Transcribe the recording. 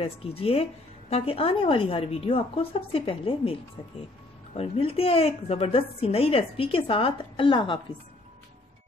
Press कीजिए ताकि आने वाली हर वीडियो आपको सबसे पहले मिल सके। और मिलते हैं एक ज़बरदस्त सी नई रेसिपी के साथ। अल्लाह हाफिज़।